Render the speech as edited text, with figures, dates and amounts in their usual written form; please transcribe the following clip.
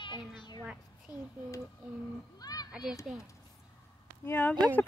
And I watch TV and I just dance. Yeah, that's a